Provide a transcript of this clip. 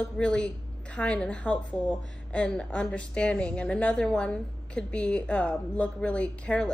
Really kind and helpful and understanding, and another one could be look really careless.